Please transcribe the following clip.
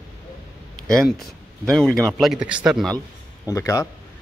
And then we're gonna plug it external on the car.